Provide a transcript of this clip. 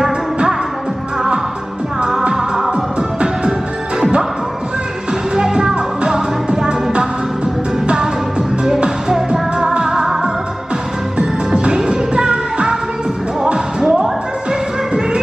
太阳照耀，晚风吹心也照，我们两方不再见得到。轻轻在耳边说，我的心是你。